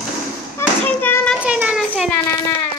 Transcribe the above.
Upside down, upside down, upside down, down, down.